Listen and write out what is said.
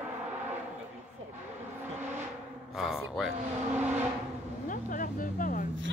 Ah ouais. Non, ça a l'air de pas mal.